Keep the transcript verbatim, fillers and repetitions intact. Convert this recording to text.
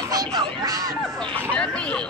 知らねえよ。